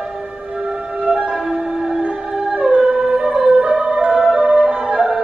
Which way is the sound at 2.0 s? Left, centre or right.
Right.